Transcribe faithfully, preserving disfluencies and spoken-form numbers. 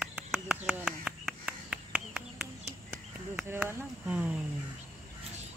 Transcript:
दूसरे वाला, दूसरे वाला। हम्म।